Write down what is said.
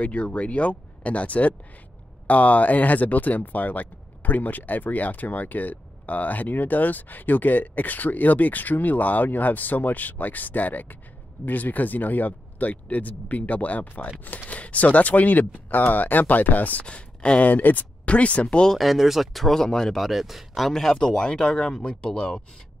Your radio, and that's it. And it has a built-in amplifier like pretty much every aftermarket head unit does. You'll get extra. It'll be extremely loud, and you'll have so much like static, just because you know you have like it's being double amplified. So that's why you need a amp bypass, and it's pretty simple. And there's like tutorials online about it. I'm gonna have the wiring diagram linked below.